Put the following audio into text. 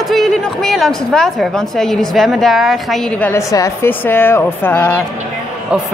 Wat doen jullie nog meer langs het water? Want jullie zwemmen daar. Gaan jullie wel eens vissen of